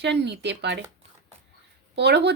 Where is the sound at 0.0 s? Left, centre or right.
Right.